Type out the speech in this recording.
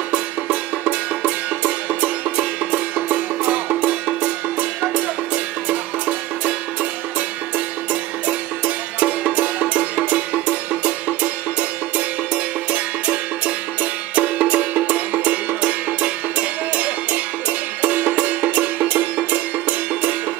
(no speech)